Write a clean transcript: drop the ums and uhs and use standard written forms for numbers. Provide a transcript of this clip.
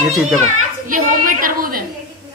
ये चीज देखो, ये होममेड तरबूज है।